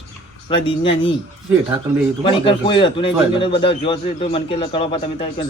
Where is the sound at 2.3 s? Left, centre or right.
Centre.